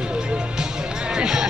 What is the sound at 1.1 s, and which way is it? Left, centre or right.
Speech, centre.